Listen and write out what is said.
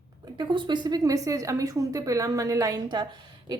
একটা খুব specific message আমি শুনতে পেলাম, মানে লাইনটা।